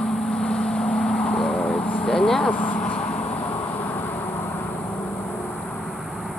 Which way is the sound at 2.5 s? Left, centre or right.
Left.